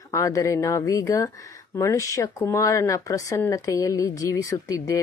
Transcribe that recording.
ಆದರೆ ನಾವೀಗ ಮನುಷ್ಯ ಕುಮಾರನ ಪ್ರಸನ್ನತೆಯಲ್ಲಿ ಜೀವಿಸುತ್ತಿದ್ದೇವೆ.